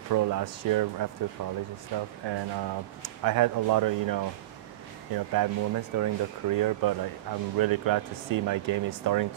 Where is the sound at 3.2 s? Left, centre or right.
Right.